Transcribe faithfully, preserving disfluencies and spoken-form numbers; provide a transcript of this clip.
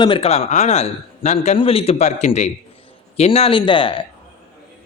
இருக்கலாம். ஆனால் நான் கண் விழித்து பார்க்கின்றேன். என்னால் இந்த.